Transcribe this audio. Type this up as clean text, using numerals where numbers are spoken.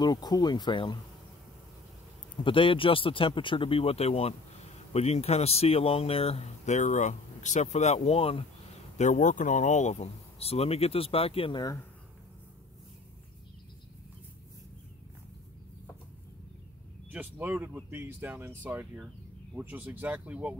Little cooling fan. But they adjust the temperature to be what they want. But you can kind of see along there, they're except for that one, they're working on all of them. So let me get this back in there. Just loaded with bees down inside here, which is exactly what